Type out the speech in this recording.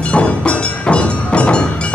(no speech)